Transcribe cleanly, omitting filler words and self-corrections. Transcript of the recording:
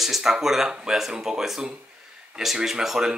Es esta cuerda, voy a hacer un poco de zoom y así veis mejor el